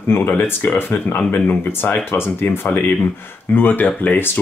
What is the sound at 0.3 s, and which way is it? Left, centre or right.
Speech, left.